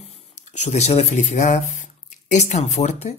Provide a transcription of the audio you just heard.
Su deseo de felicidad es tan fuerte.